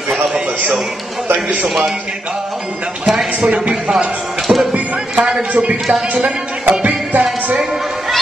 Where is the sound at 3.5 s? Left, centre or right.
Right.